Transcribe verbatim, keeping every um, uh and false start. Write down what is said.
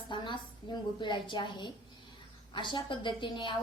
असतानाच लिंबू पिळायचे आहे. अशा पद्धतीने.